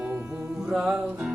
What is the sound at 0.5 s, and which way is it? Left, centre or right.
Music, centre.